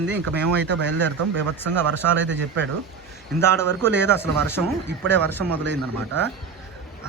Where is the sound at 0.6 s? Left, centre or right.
Right.